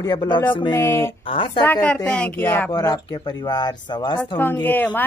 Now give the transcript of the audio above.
Blogs में आशा करते हैं कि आप और आपके परिवार स्वस्थ होंगे।